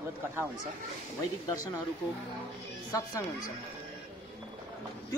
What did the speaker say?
कथा हुन्छ, वैदिक दर्शनहरूको सत्सङ्ग हुन्छ। त्यो।